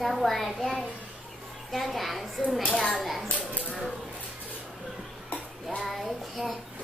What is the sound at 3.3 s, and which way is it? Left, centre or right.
Speech, left.